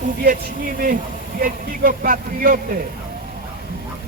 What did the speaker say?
Uwiecznimy wielkiego patriotę.